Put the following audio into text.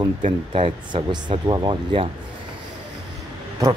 Contentezza, questa tua voglia proprio.